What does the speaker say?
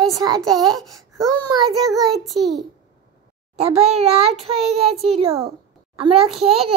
সাথে খুব মজা করেছি। তারপরে রাত হয়ে গেছিল, আমরা খেয়ে।